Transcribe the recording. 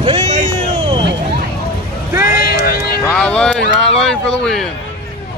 Damn! Right lane for the win.